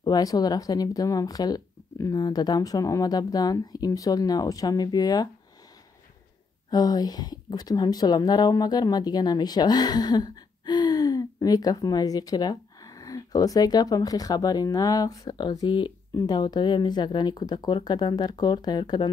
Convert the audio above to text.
Вай сол рафтанӣ будам, ам хел дадамшон омада буданд. Имсол ина очам мебиёя. Ой, гуфтам, ҳамин солам наравам, агар ма дига намешава, мекафам аз зиқира. Хулосаи гап, ҳам хел хабари нағз. Ози даводави ҳами заграни кӯдакор кардан дар кор, тайёр кардан.